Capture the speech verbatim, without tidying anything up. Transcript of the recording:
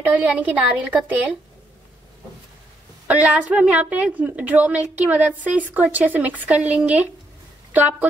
Oil यानी कि नारियल का तेल। और लास्ट में हम यहाँ पे ड्रो मिल्क की मदद से इसको अच्छे से मिक्स कर लेंगे। तो आपको।